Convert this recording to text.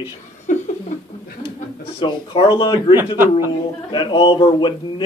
So Carla agreed to the rule that Oliver would